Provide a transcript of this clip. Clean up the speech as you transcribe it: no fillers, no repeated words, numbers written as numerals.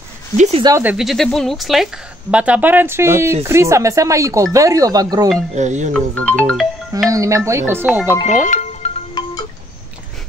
This is how the vegetable looks like, but apparently Chris amesema iko very overgrown. Eh, hiyo ni overgrown. Nimeambiwa iko so overgrown.